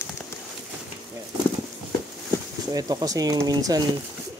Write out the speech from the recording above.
Yan. So ito kasi yung minsan.